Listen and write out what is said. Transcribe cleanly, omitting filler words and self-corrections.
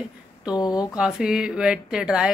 तो वो काफ़ी वेट थे, ड्राई।